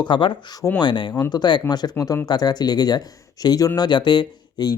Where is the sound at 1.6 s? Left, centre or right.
Left.